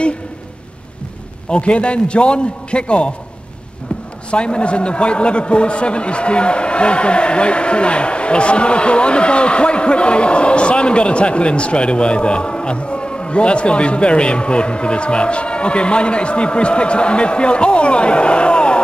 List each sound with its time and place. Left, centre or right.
1.5 s a man's voice: left
4.3 s a man's voice: left